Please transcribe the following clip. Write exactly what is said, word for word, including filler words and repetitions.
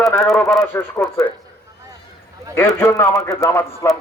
এগারো পারা শেষ করছে, এর জন্য আমাকে জামাত ইসলাম।